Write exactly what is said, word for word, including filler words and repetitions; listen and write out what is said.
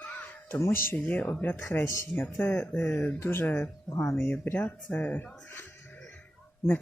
Тому що є обряд хрещення. Це е, дуже поганий обряд, це.